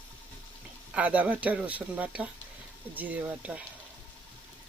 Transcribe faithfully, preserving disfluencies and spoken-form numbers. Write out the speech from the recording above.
আদা বাটা, রসুন বাটা, জিরে বাটা।